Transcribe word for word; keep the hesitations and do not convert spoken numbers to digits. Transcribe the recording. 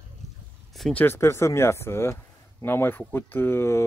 Sincer, sper să-mi iasă. N-am mai făcut.